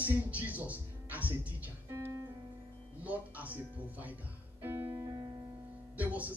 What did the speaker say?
Seeing Jesus as a teacher, not as a provider. There was a